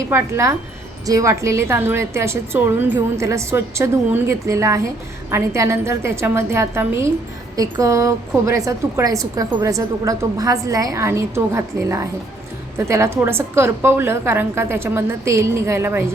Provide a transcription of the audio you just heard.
पाटला जे वाटलेले तांदूळ आहेत ते असे चोळून घेऊन त्याला स्वच्छ धुवून घेतलेलं आहे. आणि त्यानंतर त्याच्यामध्ये आता मी एक खोबऱ्याचा तुकडा आहे, सुक्या खोबऱ्याचा तुकडा, तो भाजला आहे आणि तो घातलेला आहे. तर त्याला थोडंसं करपवलं, कारण का त्याच्यामधनं तेल निघायला पाहिजे.